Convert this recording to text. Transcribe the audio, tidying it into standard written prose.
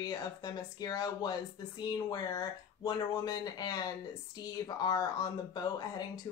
Of Themiscyra was the scene where Wonder Woman and Steve are on the boat heading to